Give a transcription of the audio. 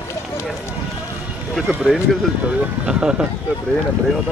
कैसे ब्रेन कैसे दिखता है? ब्रेन है, ब्रेन होता।